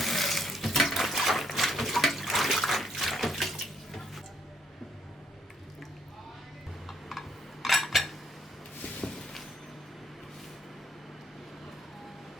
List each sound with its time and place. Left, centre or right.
0.0 s water: centre
6.8 s cutlery: centre
9.0 s a sound: centre